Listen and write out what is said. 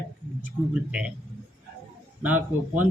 Google pay. నాకు phone.